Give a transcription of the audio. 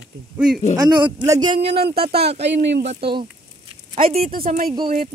Uy, ano, lagyan nyo ng tatak. Ayun yung bato. Ay, dito sa may guhit.